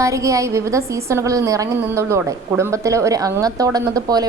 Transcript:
താരകയായി വിവിധ സീസണുകളിൽ നിറഞ്ഞു നിന്നതോടെ കുടുംബത്തിലെ ഒരു അംഗത്തോടെന്നതുപോലെ.